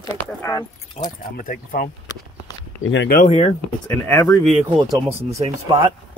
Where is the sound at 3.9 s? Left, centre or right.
Centre.